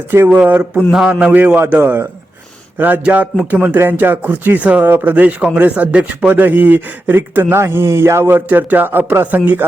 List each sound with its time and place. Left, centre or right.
0.3 s speech: centre
0.8 s speech: centre